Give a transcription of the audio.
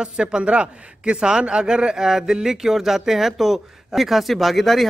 10 से 15 किसान अगर दिल्ली की ओर जाते हैं तो अच्छी खासी भागीदारी।